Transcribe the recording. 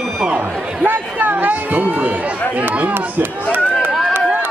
5. Let's go, Stonebridge in lane 6.